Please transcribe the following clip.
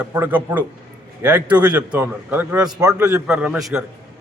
ఎప్పటికప్పుడు యాక్టివ్గా చెప్తా ఉన్నారు. కలెక్టర్ గారు స్పాట్లో చెప్పారు రమేష్ గారికి.